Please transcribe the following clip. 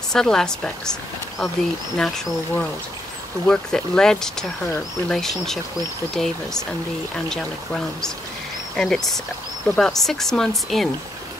Subtle aspects of the natural world, the work that led to her relationship with the Devas and the angelic realms. And it's about 6 months in.